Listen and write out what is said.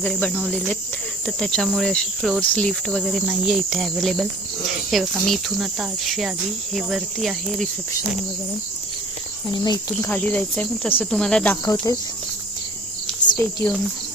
वगैरे बनवलेले आहेत, तर त्याच्यामुळे असे फ्लोर्स, लिफ्ट वगैरे नाही आहे इथे अवेलेबल. हे बघा, मी इथून आता अशी आली. हे वरती आहे रिसेप्शन वगैरे आणि मग इथून खाली जायचं आहे. मी तसं तुम्हाला दाखवतेच. Stay tune.